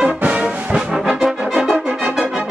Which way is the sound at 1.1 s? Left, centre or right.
Centre.